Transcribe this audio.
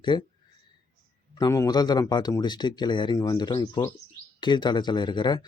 நம்ம முதல் தளம் பார்த்து முடிச்சுட்டு கீழே இறங்கி வந்துட்டோம். இப்போது கீழ்த்தளத்தில் இருக்கிற.